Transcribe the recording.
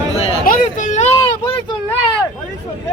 பதில் சொல்லு, பதில் சொல்லு.